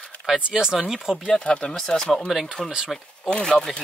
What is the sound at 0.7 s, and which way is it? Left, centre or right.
Speech, centre.